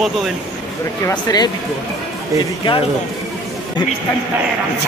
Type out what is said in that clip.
Foto del... Pero es que va a ser épico. Epicardo. Mis temperas.